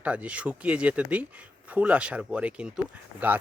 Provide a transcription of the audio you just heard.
যে শুকিয়ে যেতে দিই, ফুল আসার পরে কিন্তু গাছ।